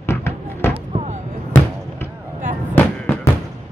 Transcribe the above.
Oh, wow. That's Yeah.